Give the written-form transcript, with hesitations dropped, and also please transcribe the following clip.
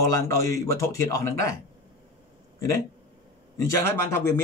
ឡើងដោយវត្ថុធាតុអស់ហ្នឹងដែរ ឃើញទេ? អញ្ចឹងហើយបានថាវាមាន។